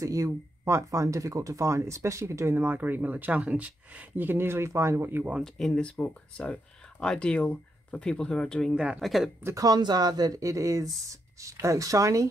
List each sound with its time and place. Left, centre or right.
0.0 s speech: right
5.4 s speech: centre
5.9 s speech: centre
8.7 s speech: centre
9.0 s speech: centre
9.6 s speech: right